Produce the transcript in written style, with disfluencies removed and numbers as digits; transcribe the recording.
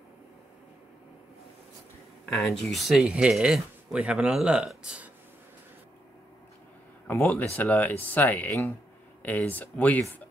And you see here we have an alert. And what this alert is saying is we've